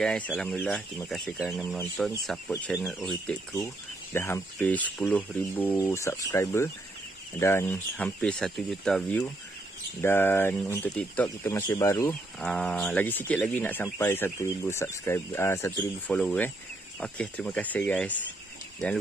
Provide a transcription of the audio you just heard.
Guys, alhamdulillah, terima kasih kerana menonton, support channel Ohitik Crew. Dah hampir 10,000 subscriber dan hampir 1 juta view. Dan untuk TikTok kita masih baru. Lagi sikit lagi nak sampai 1,000 subscriber, 1,000 follower eh. Okey, terima kasih guys. Jangan